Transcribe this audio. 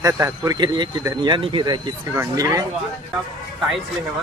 है तहतपुर के लिए कि धनिया नहीं मिल रहा है किसी मंडी में। टाइल्स ले।